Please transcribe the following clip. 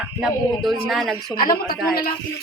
Nabudol na, nagsumbong Alam mo, tatlong agad. lalaki.